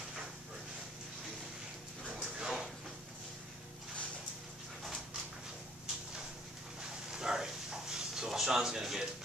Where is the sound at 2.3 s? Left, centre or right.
Centre.